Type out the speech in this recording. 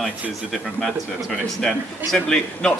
Is a different matter to an extent. Simply not.